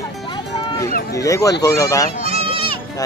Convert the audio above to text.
Giấy của anh Phương đâu ta?